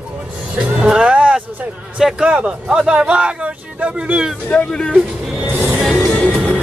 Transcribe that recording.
É, você camba. Ó, nós vai, gordinho, Deus me livre, Deus me livre.